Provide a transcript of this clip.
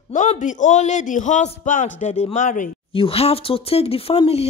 No be only the husband dem dey marry. You have to take the family.